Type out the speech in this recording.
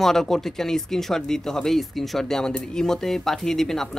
Order করতে চান screenshot দিতে হবে, স্ক্রিনশট দিয়ে আমাদের ইমোতে পাঠিয়ে দিবেন। আপনার।